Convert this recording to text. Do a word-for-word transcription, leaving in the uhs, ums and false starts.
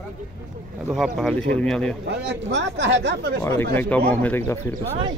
É do rapaz, deixa ele vir ali, ó. Vai carregar pra ver. Olha aí como é que tá o movimento aqui da feira, pessoal.